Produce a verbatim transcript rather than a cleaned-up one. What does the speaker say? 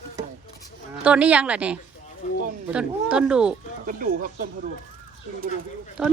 ต้นนี้ยังล่ะเนี่ย ต้น ต้นต้นดู ต้นดูครับต้นพะดูต้นพะดู ต้น